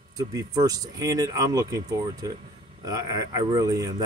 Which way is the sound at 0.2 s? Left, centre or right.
Centre.